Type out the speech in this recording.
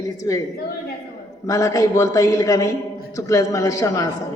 पहिलीच वेळ. मला काही बोलता येईल का नाही, चुकल्यास मला क्षमा असावी.